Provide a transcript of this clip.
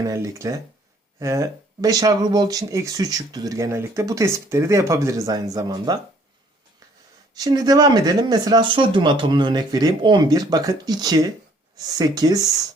Genellikle. 5A grubu olduğu için eksi 3 yüklüdür genellikle. Bu tespitleri de yapabiliriz aynı zamanda. Şimdi devam edelim. Mesela sodyum atomunu örnek vereyim. 11. Bakın 2, 8,